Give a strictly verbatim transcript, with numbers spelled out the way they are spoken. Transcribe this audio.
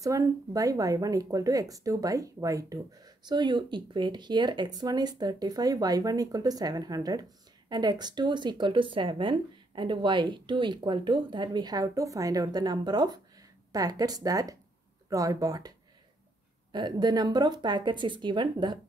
X one by Y one equal to X two by Y two. So you equate here x one is thirty-five, y one equal to seven hundred and x two is equal to seven and y two equal to that. We have to find out the number of packets that Roy bought. Uh, the number of packets is given, the